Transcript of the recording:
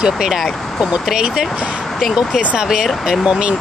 Que operar como trader, tengo que saber el momento.